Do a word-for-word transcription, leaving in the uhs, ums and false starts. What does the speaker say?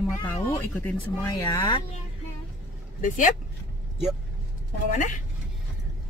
Mau tahu, ikutin semua ya. Udah siap? Yuk. Mau kemana?